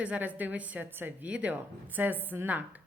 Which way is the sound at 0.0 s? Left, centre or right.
Right.